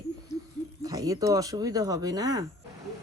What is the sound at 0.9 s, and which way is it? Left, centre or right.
Speech, centre.